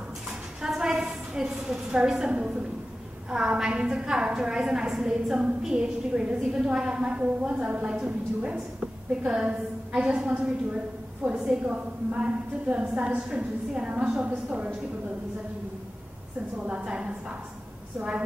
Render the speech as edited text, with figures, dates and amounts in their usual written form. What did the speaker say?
That's why it's very simple for me. I need to characterize and isolate some pH degraders. Even though I have my old ones, I would like to redo it because I just want to redo it for the sake of to understand the stringency, and I'm not sure of the storage capabilities of GD since all that time has passed. So I